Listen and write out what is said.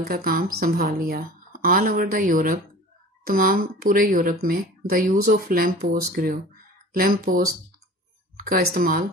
का काम संभाल लिया। All over the Europe, तमाम पूरे यूरोप में, the use of lamp post grew, lamp post का इस्तेमाल।